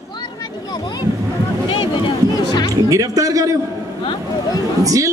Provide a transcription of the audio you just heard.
गिरफ्तार गर्यो, जेल।